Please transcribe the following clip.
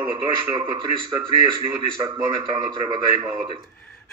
Došli, oko 330 ljudi sad momentalno treba da ima ovde.